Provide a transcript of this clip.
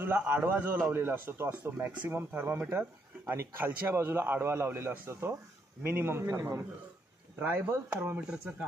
बाजूला आडवा जो लावलेला असतो तो असतो मॅक्सिमम थर्मामीटर आणि खालच्या बाजूला आडवा लावलेला असतो तो minimum thermometer. Tribal थर्मामीटरचं काम.